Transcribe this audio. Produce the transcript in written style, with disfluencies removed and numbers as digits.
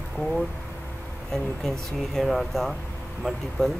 Code, and you can see here are the multiple.